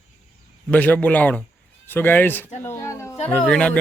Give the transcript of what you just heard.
બસ હવે બોલાવડો. So guys, હવે વીણા.